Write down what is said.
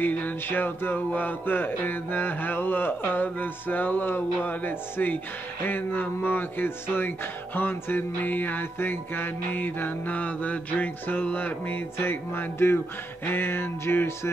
And shelter welter in the hella of the cellar, what it see in the market sling haunted me. I think I need another drink, so let me take my dew and juice.